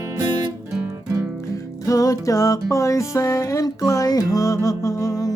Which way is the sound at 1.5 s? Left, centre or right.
Left.